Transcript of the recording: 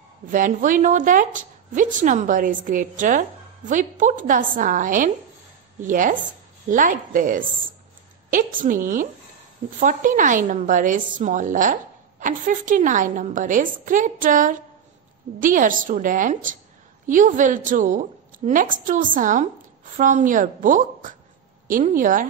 When we know that which number is greater, we put the sign, yes, like this. It means 49 number is smaller and 59 number is greater. Dear student, you will do next two sum from your book in your